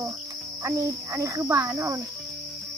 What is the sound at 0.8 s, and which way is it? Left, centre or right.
Cricket, right.